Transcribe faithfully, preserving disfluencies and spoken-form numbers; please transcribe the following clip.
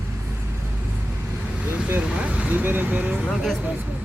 ఏం పేరు మా? నీ పేరు ఏం పేరు? లోకేశ్వరి.